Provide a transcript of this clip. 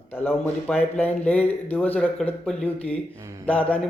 तलावमध्ये pipeline लय दिवस रखडत पडली होती. दादाने.